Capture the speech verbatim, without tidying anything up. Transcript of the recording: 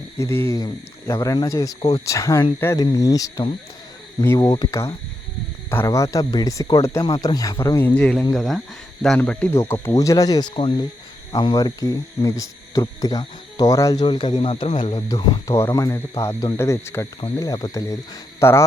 ఇది ఎవరైనా చేసుకోవచ్చా అంటే అది మీ ఇష్టం, మీ ఓపిక. తర్వాత బెడిసి కొడితే మాత్రం ఎవరు ఏం చేయలేం కదా. దాన్ని బట్టి ఇది ఒక పూజలా చేసుకోండి అమ్మవారికి మీకు తృప్తిగా. తోరాల జోలికి అది మాత్రం వెళ్ళొద్దు. తోరం అనేది పాతది ఉంటే తెచ్చి కట్టుకోండి, లేకపోతే లేదు. తర్వాత.